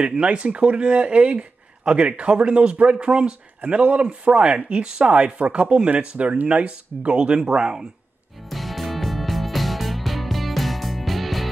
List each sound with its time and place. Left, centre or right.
0.0 s speech: right
3.6 s speech: right; by 7.8 s centre
8.5 s music: centre